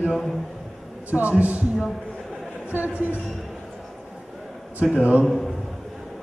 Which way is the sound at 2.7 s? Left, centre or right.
Right.